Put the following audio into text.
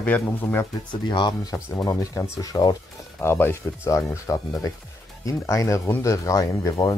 Werden, umso mehr Blitze die haben. Ich habe es immer noch nicht ganz geschaut, aber ich würde sagen, wir starten direkt in eine Runde rein. Wir wollen